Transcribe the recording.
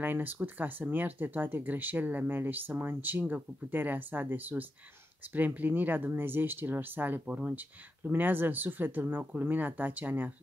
L-ai născut ca să-mi ierte toate greșelile mele și să mă încingă cu puterea sa de sus spre împlinirea dumnezeieștilor sale porunci. Luminează în sufletul meu cu lumina ta cea.